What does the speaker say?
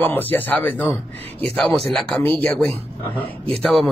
Ya sabes, ¿no? Y estábamos en la camilla, güey. Ajá. Y estábamos.